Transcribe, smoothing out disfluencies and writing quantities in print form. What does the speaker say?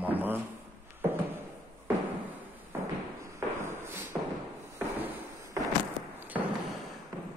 Hamamı.